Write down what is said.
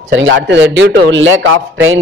சரிங்களா? அடுத்தது due to lack of trained.